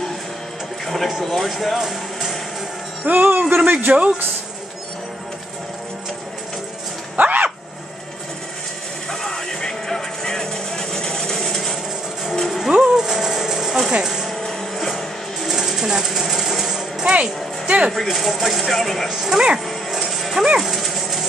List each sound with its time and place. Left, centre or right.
0.8 s music: centre
1.2 s speech: centre
3.1 s a man's voice: right
7.2 s vehicle: right
9.1 s music: centre
12.7 s a sound: centre
14.3 s music: centre
15.4 s sewing machine: centre
17.1 s music: right
18.0 s speech: centre
19.0 s speech: centre
20.1 s dog: centre